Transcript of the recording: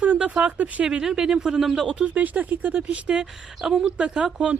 Fırında farklı pişebilir. Benim fırınımda 35 dakikada pişti ama mutlaka kontrol.